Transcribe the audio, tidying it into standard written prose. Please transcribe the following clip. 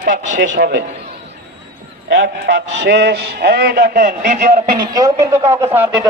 পাক শেষ হবে, এক পাক শেষ। এই দেখেন ডিজিআর পিনি, কেউ কিন্তু কাউকে ছাড় দিতে।